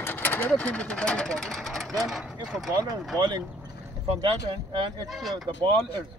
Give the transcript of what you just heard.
The other thing which is very important, then if a bowler is bowling from that end and it's the ball is